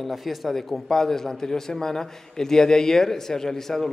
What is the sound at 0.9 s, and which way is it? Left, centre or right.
A man's voice, centre.